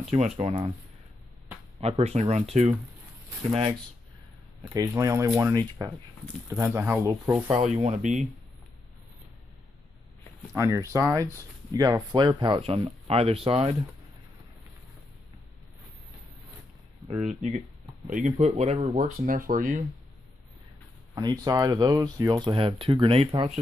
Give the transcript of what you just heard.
Too much going on. I personally run two mags, occasionally only one in each pouch. Depends on how low profile you want to be. On your sides, you got a flare pouch on either side. You can put whatever works in there for you. On each side of those, you also have two grenade pouches.